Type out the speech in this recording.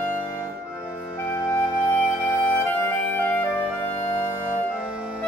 (no speech)